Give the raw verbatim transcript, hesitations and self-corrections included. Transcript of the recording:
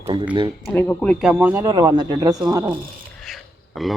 പിന്നെ അല്ല, ഇപ്പൊ കുളിക്കാൻ പോണെന്നല്ലേ വന്നിട്ട് ഡ്രസ്സ് മാറാൻ. അല്ല.